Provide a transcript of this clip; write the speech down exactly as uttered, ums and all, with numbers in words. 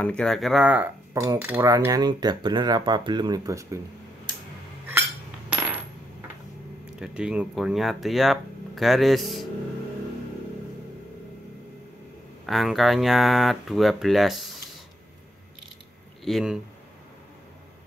Kira-kira pengukurannya ini udah bener apa belum nih bosku ini. Jadi ngukurnya tiap garis angkanya dua belas in.